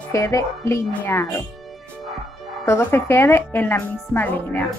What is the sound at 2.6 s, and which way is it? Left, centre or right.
Speech, left.